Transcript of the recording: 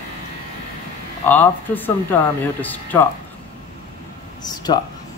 After some time, you have to stop. Stop.